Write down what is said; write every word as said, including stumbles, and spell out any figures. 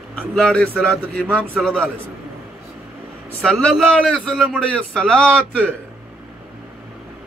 அல்லாஹ்வுடைய ஸலாத்துக்கு இமாம் ஸல்லல்லாஹு அலைஹி வஸல்லம். ஸல்லல்லாஹு அலைஹி வஸல்லமுடைய ஸலாத்து.